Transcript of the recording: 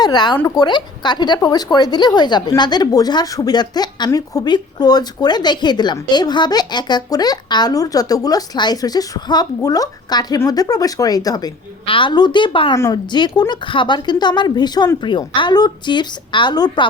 Round করে কাঠিটা প্রবেশ করে দিলে হয়ে যাবে। আপনাদের বোঝার সুবিধার্থে আমি খুবই ক্লোজ করে দেখিয়ে দিলাম। এভাবে এক এক করে আলুর যতগুলো স্লাইস হয়েছে সবগুলো কাঠির মধ্যে প্রবেশ করে দিতে হবে। আলু দিয়ে বানানো যে কোনো খাবার কিন্তু আমার ভীষণ প্রিয়। আলুর চিপস, আলুর।